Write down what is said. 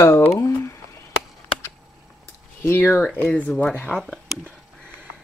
So here is what happened.